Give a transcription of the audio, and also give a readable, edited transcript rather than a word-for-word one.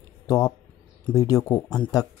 तो आप वीडियो को अंत तक।